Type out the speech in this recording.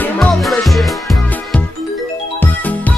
Modlę się.